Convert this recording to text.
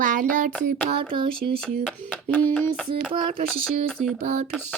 One, two, Sparta, şu şu. Sparta, şu şu, Sparta.